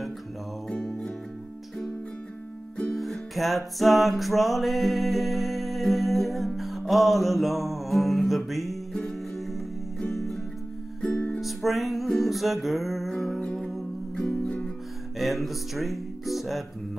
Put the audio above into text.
Cloud. Cats are crawling all along the beat. Springs a girl in the streets at night.